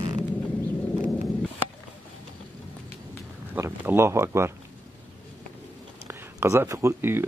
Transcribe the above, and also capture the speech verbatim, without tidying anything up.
ضربت. الله أكبر. قذائف.